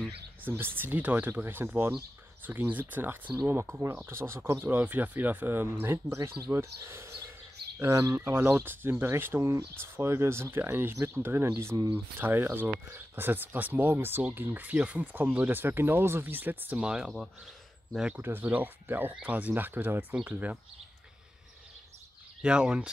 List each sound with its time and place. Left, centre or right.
0.4 s speech: right
8.5 s speech: right
16.8 s speech: centre
18.2 s speech: right
22.4 s speech: centre